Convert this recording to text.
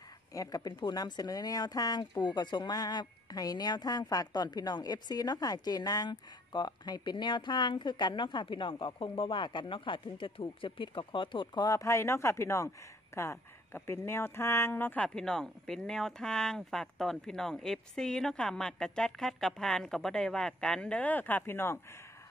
แอดก็เป็นผู้นำเสนอแนวทาง ปู่ก็ส่งมาให้แนวทางฝากตอนพี่น้องเอฟซีเนาะค่ะ เจ๊นางก็ให้เป็นแนวทางคือกันเนาะค่ะพี่น้อง ก็คงบ่ว่ากันเนาะค่ะ ถึงจะถูกจะผิดก็ขอโทษขออภัยเนาะค่ะพี่น้องค่ะ ก็เป็นแนวทางเนาะค่ะพี่น้อง เป็นแนวทางฝากตอนพี่น้องเอฟซีเนาะค่ะ มักกะจัด ขัดกะผ่าน ก็บ่ได้ว่ากันเด้อค่ะพี่น้อง